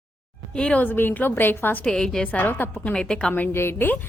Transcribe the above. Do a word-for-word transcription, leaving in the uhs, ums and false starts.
ఈ రోజు మీ ఇంట్లో బ్రేక్ఫాస్ట్ ఏం చేశారో తప్పకుండా అయితే కమెంట్ చేయండి.